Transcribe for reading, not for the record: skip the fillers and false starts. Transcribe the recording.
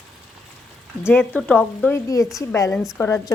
যেহেতু টক দই দিয়েছি ব্যালেন্স করার জন্য।